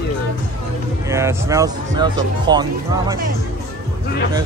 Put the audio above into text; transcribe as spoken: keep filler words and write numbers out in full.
Yeah, smells smells of corn. How much?